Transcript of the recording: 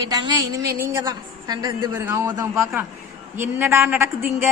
போயிட்டாங்க. இனிமே நீங்க தான் சண்டை. இருந்து பாருங்க, அவன் ஒருத்தவன் பாக்குறான் என்னடா நடக்குது இங்க.